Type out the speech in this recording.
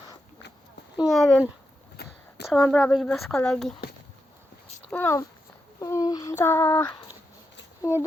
Nie wiem, co mam robić bez kolegi. No, za.